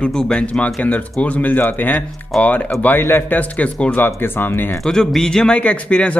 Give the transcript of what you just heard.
Benchmark के अंदर scores मिल जाते हैं और wild life test के स्कोर्स आपके सामने हैं। तो जो BGMI का एक्सपीरियंस है।